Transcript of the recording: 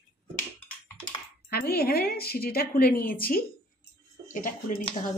আমি এখানে সিটিটা খুলে নিয়েছি, এটা খুলে নিতে হবে।